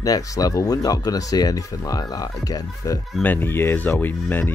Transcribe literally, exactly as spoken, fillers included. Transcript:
Next level. We're not going to see anything like that again for many years, are we? Many.